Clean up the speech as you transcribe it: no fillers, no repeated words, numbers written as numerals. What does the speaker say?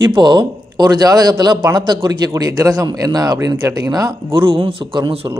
இப்போது ஒரு ஜாதகத்தில் பணத்தை குறிக்கக்கூடிய கிரகம் என்ன அப்படின்னு கேட்டிங்கன்னா குருவும் சுக்கிரனும் சொல்லுவோம்.